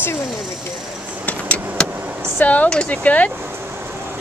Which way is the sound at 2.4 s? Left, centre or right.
Left.